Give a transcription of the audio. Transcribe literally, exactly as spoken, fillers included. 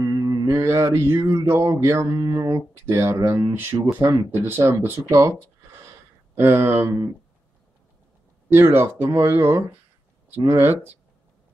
Nu är det juldagen och det är den tjugofemte december såklart. Um, julafton var igår, som ni vet.